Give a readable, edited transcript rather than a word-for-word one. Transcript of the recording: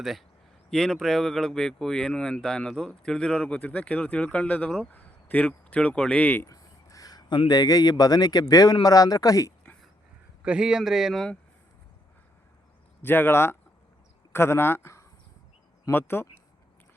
ಏನು ಪ್ರಯೋಗಗಳಿಗೆ ಬೇಕು, ಏನು ಅಂತ ಅನ್ನೋದು ತಿಳಿದಿರೋರು ಗೊತ್ತಿರ್ತದೆ. ಕೆಲವರು ತಿಳ್ಕೊಳ್ಳದವರು ತಿಳ್ಕೊಳ್ಳಿ. ಅಂದೇಗೆ ಈ ಬದನಿಕೆ ಬೇವಿನ ಮರ ಅಂದರೆ ಕಹಿ. ಕಹಿ ಅಂದರೆ ಏನು? ಜಗಳ, ಕದನ ಮತ್ತು.